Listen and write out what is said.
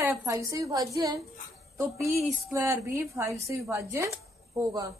है 5 से विभाज्य है, तो p square भी 5 से विभाज्य होगा।